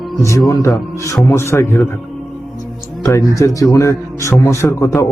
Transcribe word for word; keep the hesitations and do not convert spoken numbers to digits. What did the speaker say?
জীবনটা সমস্যায় ঘিরে থাকে। তাই নিজের জীবনের সমস্যার কথা।